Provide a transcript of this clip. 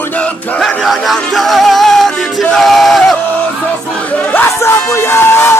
Enionyam ka ne ti no. Asafu.